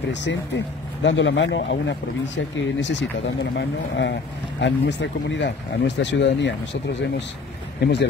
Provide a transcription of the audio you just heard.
Presente, dando la mano a una provincia que necesita, dando la mano a nuestra comunidad, a nuestra ciudadanía. Nosotros hemos